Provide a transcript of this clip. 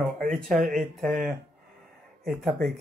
Hecha esta